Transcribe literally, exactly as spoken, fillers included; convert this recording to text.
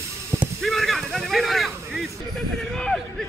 ¡Sí, Vargas! ¡Sí, Vargas! ¡El gol!